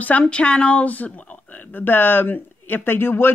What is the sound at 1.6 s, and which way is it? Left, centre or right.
Speech, left.